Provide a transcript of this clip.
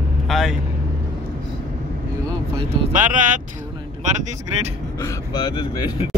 Hi. Bharat. Bharat is great. Bharat is great.